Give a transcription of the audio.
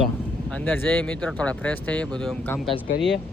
અંદર જઈએ મિત્રો, થોડા ફ્રેશ થઈએ, બધું એમ કામકાજ કરીએ.